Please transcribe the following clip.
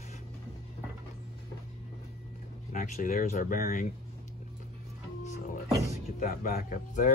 And actually, there's our bearing. So let's get that back up there.